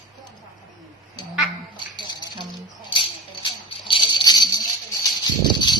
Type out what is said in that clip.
ทำ